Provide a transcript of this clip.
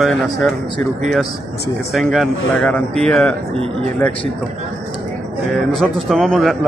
Pueden hacer cirugías que tengan la garantía y el éxito. Nosotros tomamos la